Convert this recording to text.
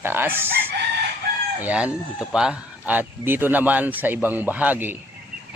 Taas. Ayan, ito pa. At dito naman sa ibang bahagi.